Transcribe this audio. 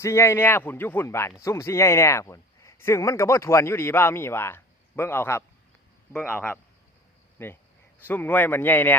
สิใหญ่แน่พุ่นอยู่พุ่นบานซุ่มสิใหญ่แน่พุ่น ซึ่งมันก็บ่ถ้วนอยู่ดีบ่าวมีว่า เบิ่งเอาครับ เบิ่งเอาครับ นี่ ซุ่มหน่วยมันใหญ่แน่